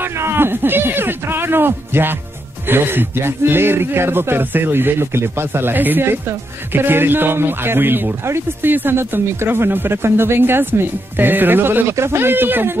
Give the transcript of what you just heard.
¡Quiero el trono! Ya, yo sí, ya. Lee Ricardo III y ve lo que le pasa a la gente que quiere el trono a Wilbur. Ahorita estoy usando tu micrófono, pero cuando vengas te dejo tu micrófono y tu computadora.